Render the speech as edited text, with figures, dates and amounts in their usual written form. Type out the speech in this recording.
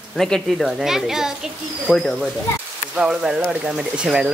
എന്നാ കെട്ടിട്ടോ, ഞാൻ ഇവിടെ ഇരിക്കാം. പോയിട്ടോ പോയിട്ടോ. ഇപ്പൊ അവള് വെള്ളം എടുക്കാൻ വേണ്ടി, പക്ഷെ വെള്ളം.